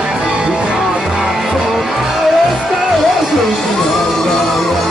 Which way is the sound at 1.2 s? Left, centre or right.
Centre.